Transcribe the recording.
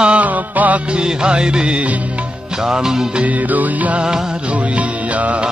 পাখি হায়রে কান্দে রইয়া রইয়া।